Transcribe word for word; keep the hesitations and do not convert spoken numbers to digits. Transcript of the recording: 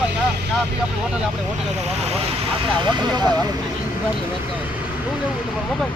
ચા ચા પી આપણે હોટલ આપણે હોટલે જાવ, આપણે હોટલ. આપણે હોટલ. શું લેવું તમારે મોબાઈલ?